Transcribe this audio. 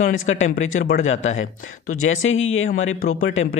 कारण इसका टेम्परेचर बढ़ जाता है। तो जैसे ही ये हमारे प्रॉपर टेम्परेचर